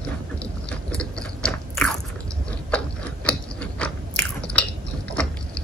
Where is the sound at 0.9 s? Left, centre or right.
Centre.